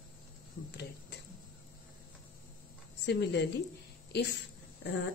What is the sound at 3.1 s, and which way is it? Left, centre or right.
A woman's voice, left.